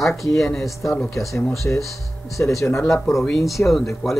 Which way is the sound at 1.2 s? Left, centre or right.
Left.